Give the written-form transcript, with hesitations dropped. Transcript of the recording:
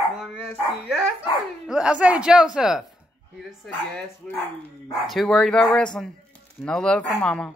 Mommy asked you yes. I say Joseph. He just said yes. Woo. Too worried about wrestling. No love for mama.